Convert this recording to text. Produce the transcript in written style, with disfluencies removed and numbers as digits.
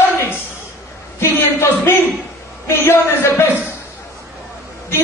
500,000 millones de pesos.